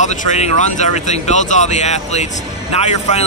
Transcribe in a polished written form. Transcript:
All the training, runs everything, builds all the athletes. Now you're finally